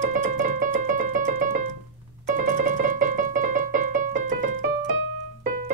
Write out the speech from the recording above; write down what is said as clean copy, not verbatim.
(no speech)